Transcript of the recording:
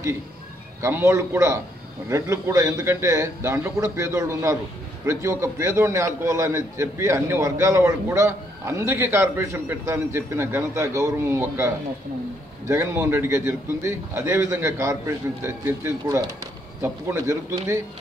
కమ్మోళ్ళు కూడా, రెడ్లు కూడా, ఎందుకంటే దాంట్లో కూడా పేదోళ్ళు ఉన్నారు. ప్రతి ఒక్క పేదోడిని ఆదుకోవాలని చెప్పి అన్ని వర్గాల వాళ్ళు కూడా అందరికీ కార్పొరేషన్ పెడతానని చెప్పిన ఘనత గౌరవం ఒక్క జగన్మోహన్ రెడ్డిగా జరుగుతుంది. అదేవిధంగా కార్పొరేషన్ తెచ్చేది కూడా తప్పకుండా జరుగుతుంది.